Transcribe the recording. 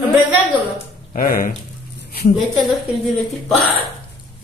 Bredagama. Nete došli dire tipa.